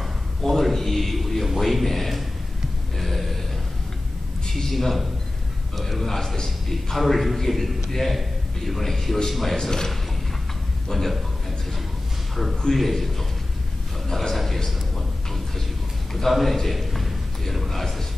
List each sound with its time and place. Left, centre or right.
0.4 s a sound: centre
0.7 s music: centre
1.6 s a man's voice: centre
3.0 s a sound: centre
4.5 s a man's voice: centre
4.7 s a man's voice: centre
7.0 s a man's voice: centre
9.6 s a man's voice: centre
12.7 s a man's voice: centre
14.1 s a sound: centre
16.1 s a man's voice: centre
16.3 s a sound: centre